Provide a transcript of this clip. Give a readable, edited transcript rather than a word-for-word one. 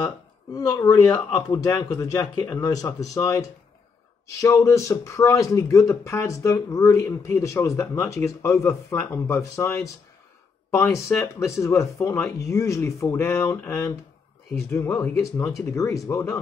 Not really up or down because of the jacket and no side to side. Shoulders, surprisingly good. The pads don't really impede the shoulders that much. He gets over flat on both sides. Bicep, this is where Fortnite usually fall down, and he's doing well. He gets 90 degrees. Well done.